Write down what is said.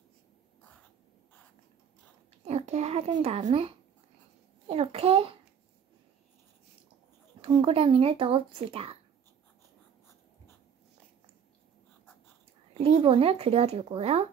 이렇게 해준 다음에 이렇게 동그라미를 넣읍시다. 리본을 그려주고요.